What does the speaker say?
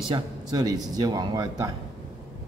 下，这里直接往外带。